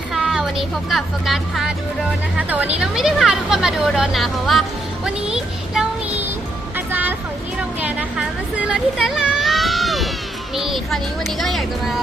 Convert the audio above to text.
ค่ะวันนี้พบกับโฟกัสพาดูรถนะคะ แต่วันนี้เราไม่ได้พาทุกคนมาดูรถนะ เพราะว่าวันนี้เรามีอาจารย์ของที่โรงเรียนนะคะ มาซื้อรถที่เต็นท์เรา นี่คราวนี้วันนี้ก็เลยอยากจะมา